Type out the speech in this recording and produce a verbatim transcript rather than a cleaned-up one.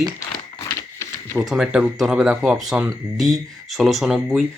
প্রথমেরটার উত্তর হবে দেখো অপশন ডি, ষোলোশো নব্বই।